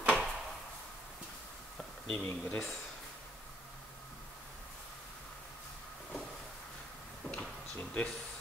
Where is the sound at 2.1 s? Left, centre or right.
Left.